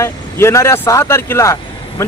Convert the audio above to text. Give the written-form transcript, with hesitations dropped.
येणाऱ्या 6 तारखेला.